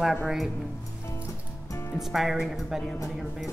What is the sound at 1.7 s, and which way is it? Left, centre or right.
Music, left.